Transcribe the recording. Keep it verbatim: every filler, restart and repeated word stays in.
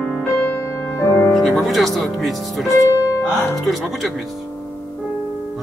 Я могу тебя отметить сторис? А? Сторис могу тебя отметить?